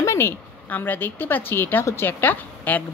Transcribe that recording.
মানে আমরা দেখতে পাচ্ছি এটা হচ্ছে একটা এক।